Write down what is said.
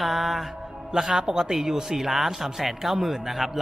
ราคาปกติอยู่4,390,000นะครับ